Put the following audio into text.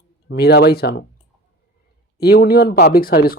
Mirabai Chanu. Union Public Service.